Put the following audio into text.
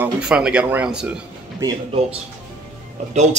We finally got around to being adults.